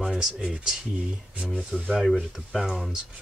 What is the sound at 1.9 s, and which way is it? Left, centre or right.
Speech, centre.